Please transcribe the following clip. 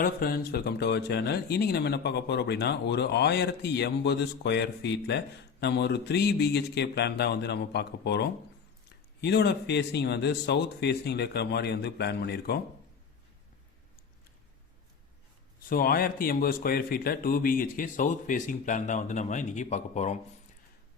Hello friends, welcome to our channel. இன்றைக்கி நம்ம என்ன பார்க்க போகிறோம் அப்படின்னா, ஒரு 1080 ஸ்கொயர் ஃபீட்டில் நம்ம ஒரு 3 BHK plan தான் வந்து நம்ம பார்க்க போகிறோம். இதோட ஃபேஸிங் வந்து சவுத் ஃபேஸிங்கில் இருக்கிற மாதிரி வந்து பிளான் பண்ணியிருக்கோம். ஸோ 1080 ஸ்கொயர் ஃபீட்டில் 2 BHK south facing plan தான் வந்து நம்ம இன்றைக்கி பார்க்க போகிறோம்.